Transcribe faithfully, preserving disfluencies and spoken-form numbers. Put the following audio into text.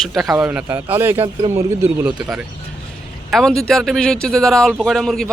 ওষুধটা খাওয়াবে না তারা, তাহলে এখান থেকে মুরগি দুর্বল হতে পারে। এবং দ্বিতীয় আরেকটা বিষয় হচ্ছে যে যারা অল্প কয়টা মুরগি।